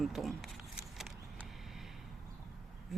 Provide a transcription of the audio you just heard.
Ґрунтом.